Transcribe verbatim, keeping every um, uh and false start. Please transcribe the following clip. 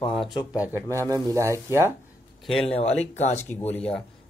पांचों पैकेट में हमें मिला है क्या, खेलने वाली कांच की गोलियां।